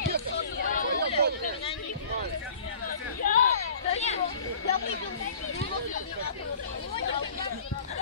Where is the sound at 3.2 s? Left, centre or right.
Left.